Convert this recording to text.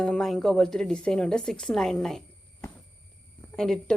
Mango പോലത്തെ ഒരു ഡിസൈനുണ്ട്. 699. അതിന്റെ ഇട്ട്.